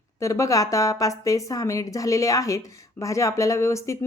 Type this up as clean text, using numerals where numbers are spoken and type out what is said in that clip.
तर बघा, आता 5 ते 6 मिनिट झालेले आहेत. भाज्या आपल्याला व्यवस्थित.